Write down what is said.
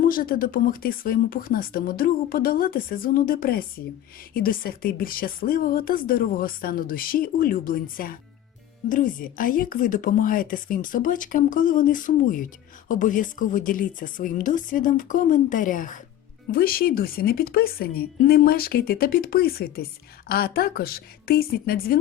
Можете допомогти своєму пухнастому другу подолати сезонну депресію і досягти більш щасливого та здорового стану душі улюбленця. Друзі, а як ви допомагаєте своїм собачкам, коли вони сумують? Обов'язково діліться своїм досвідом в коментарях. Ви ще й досі не підписані? Не мешкайте та підписуйтесь, а також тисніть на дзвінок.